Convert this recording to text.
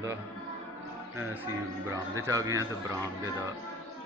ایہہ اسیں ہن برآمدے چ آ گئے آں تے برآمدے دا۔